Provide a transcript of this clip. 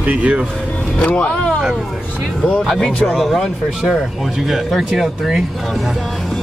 Beat you. In what? Oh, everything. Well, I beat you on the run for sure. What would you get? 13:03. Uh-huh.